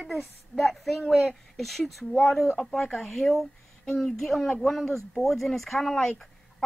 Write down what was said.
That thing where it shoots water up like a hill, and you get on like one of those boards, and it's kind of like